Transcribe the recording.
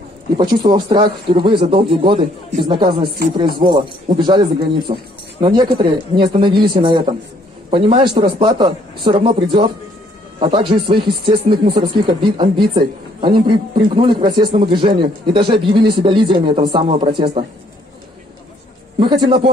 И, почувствовав страх впервые за долгие годы безнаказанности и произвола, убежали за границу. Но некоторые не остановились и на этом. Понимая, что расплата все равно придет, а также из своих естественных мусорских амбиций, они примкнули к протестному движению и даже объявили себя лидерами этого самого протеста. Мы хотим напомнить,